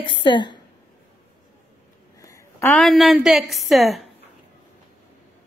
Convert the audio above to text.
Un index.